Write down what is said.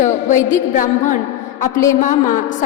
वैदिक ब्राह्मण आपले मामा.